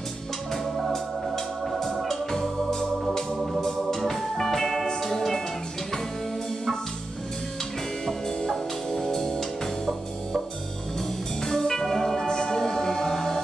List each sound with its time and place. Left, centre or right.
0.9 s music: centre
2.0 s organ: centre
4.1 s music: centre
8.0 s music: centre
11.4 s music: centre